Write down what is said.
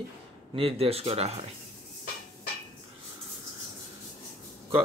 নির্দেশ করা হয়।